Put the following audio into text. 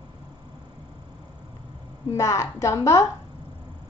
Matt Dumba.